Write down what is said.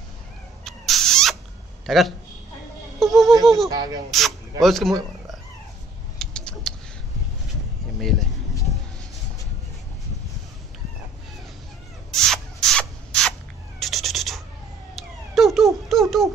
Tiger वो उसके मुंह, ये मेल है। Two two two two.